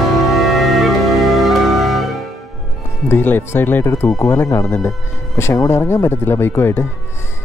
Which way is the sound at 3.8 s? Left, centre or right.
Left.